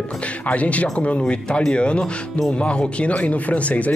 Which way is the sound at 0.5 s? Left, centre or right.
Left.